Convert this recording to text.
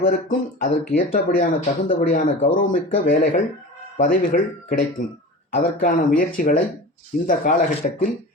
அனைவருக்கும் அதற்கு ஏற்றபடியான தகுந்தபடியான கௌரவமிக்க வேலைகள், பதவிகள் கிடைக்கும். அதற்கான முயற்சிகளை இந்த காலகட்டத்தில்.